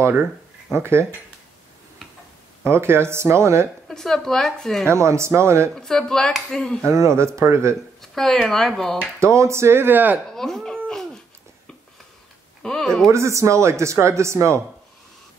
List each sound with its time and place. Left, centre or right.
0.7 s speech: right
2.6 s speech: right
3.9 s speech: centre
4.8 s speech: right
5.8 s speech: centre
6.9 s speech: right
8.0 s speech: centre
9.2 s speech: right
10.3 s speech: centre
12.6 s speech: centre
13.1 s speech: right